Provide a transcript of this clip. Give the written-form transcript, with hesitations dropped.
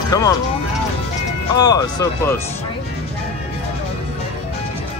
Come on. Oh, it's so close.